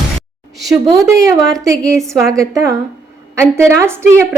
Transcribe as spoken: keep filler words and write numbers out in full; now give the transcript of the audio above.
ಶುಭೋದಯ ವಾರ್ತೆಗೆ ಸ್ವಾಗತ. ಅಂತಾರಾಷ್ಟ್ರೀಯ.